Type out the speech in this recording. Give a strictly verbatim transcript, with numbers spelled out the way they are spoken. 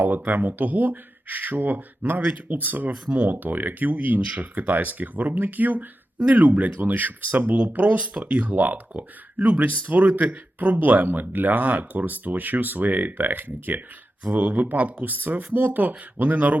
Тему того, що навіть у C F Moto, як і у інших китайських виробників, не люблять вони, щоб все було просто і гладко. Люблять створити проблеми для користувачів своєї техніки. В випадку з C F Moto вони наробили.